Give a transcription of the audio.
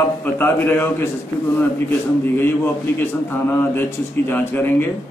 आप बता भी रहे हो कि एसएसपी को उन्होंने एप्लीकेशन दी गई है, वो एप्लीकेशन थाना अध्यक्ष उसकी जांच करेंगे।